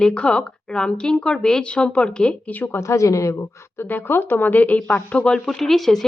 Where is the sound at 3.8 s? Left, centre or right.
Left.